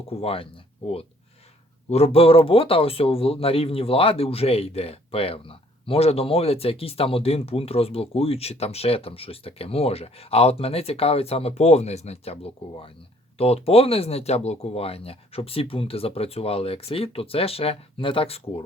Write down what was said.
Блокування. От. Робота ось на рівні влади вже йде, певна. Може, домовляться, якийсь там один пункт розблокують, чи там ще там щось таке, може. А от мене цікавить саме повне зняття блокування. То от повне зняття блокування, щоб всі пункти запрацювали як слід, то це ще не так скоро.